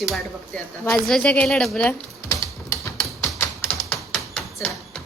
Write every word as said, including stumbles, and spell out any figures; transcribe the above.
वाट बघते आता. वाजवायच्या गेला डबरा. चला.